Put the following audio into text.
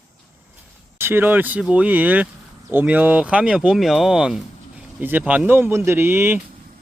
7월 15일 오며 가며 보면 이제 밭놓은 분들이